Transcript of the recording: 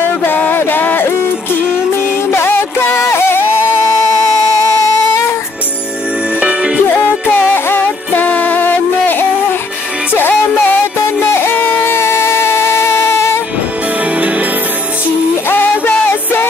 笑う君の声。よかったね、じゃあまたね。幸せ。